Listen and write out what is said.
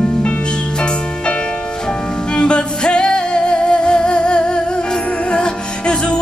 But there is.